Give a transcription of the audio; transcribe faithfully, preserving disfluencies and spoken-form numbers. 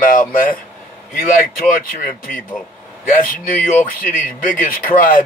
Out, man. He like torturing people. That's New York City's biggest crime.